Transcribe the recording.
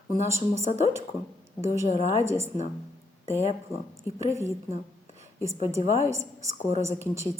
У нашому садочку дуже радісно, тепло і привітно. І сподіваюсь, скоро закінчиться.